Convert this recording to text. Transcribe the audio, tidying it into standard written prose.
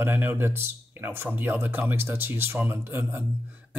But I know that's, you know, from the other comics that she is from an